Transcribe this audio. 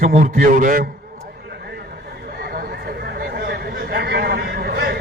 ಮೂರ್ತಿಯವರೇ.